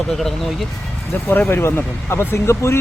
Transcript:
ഒക്കെ കിടക്കുന്നു നോക്കി. ഇത് കുറേ പേര് വന്നിട്ടുണ്ട്. അപ്പോൾ സിംഗപ്പൂരിൽ.